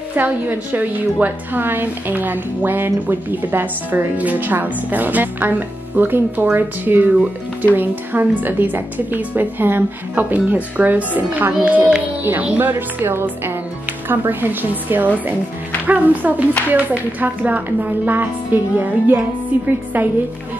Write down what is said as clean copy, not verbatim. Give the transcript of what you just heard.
Tell you and show you what time and when would be the best for your child's development. I'm looking forward to doing tons of these activities with him, helping his gross and cognitive, motor skills and comprehension skills and problem solving skills like we talked about in our last video. Yes, super excited.